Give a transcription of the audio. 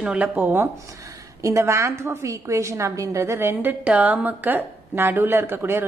உள்ள போவோம். இந்த வாண்ட் ஹாஃப் ஈக்குவேஷன் அப்படின்றது ரெண்டு டேர்முக்கு நடுவில் இருக்கக்கூடிய